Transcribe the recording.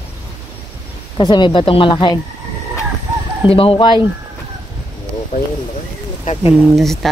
Kasi may batong malaki. Hindi mahukay. Okay yun. Kasi.